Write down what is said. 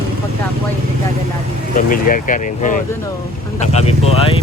Pagka ako ay nagagala din. Familiar ka rin. Oo, dun oh. Kami po ay